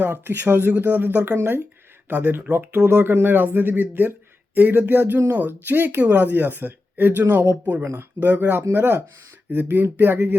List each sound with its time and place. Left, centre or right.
0.0 s speech: right
7.8 s speech: right
8.2 s speech: right